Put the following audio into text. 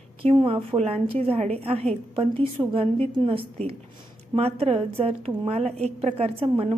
किंवा फुलांची झाडे आहेत पण ती सुगंधित नसतील. मात्र जर तुम्हाला एक प्रकारचं मन.